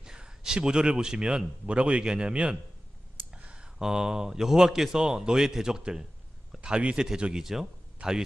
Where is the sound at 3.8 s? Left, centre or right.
Centre.